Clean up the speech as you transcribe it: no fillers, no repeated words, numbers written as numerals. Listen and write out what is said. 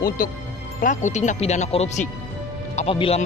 Untuk pelaku tindak pidana korupsi. Apabila